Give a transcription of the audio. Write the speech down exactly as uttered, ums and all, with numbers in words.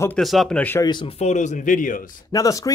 Hook this up and I'll show you some photos and videos. Now the screen